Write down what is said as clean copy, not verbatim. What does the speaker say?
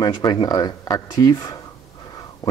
Dementsprechend aktiv.